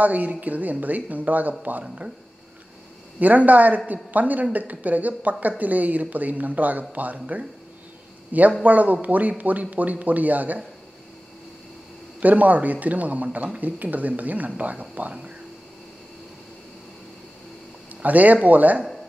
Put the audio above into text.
இருக்கிறது என்பதை நன்றாக பாருங்கள். 2012க்கு பிறகு பக்கத்திலே இருப்பதையும் நன்றாக பாருங்கள். எவ்வளவு பொறி பொறி பொறி பொறியாக பெருமாளுடைய திருமுக மண்டலம் இருக்கின்றது என்பதையும் நன்றாக பாருங்கள். அதே போல